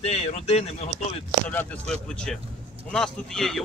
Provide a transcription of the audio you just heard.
Родини ми готові підставляти своє плече. У нас тут є і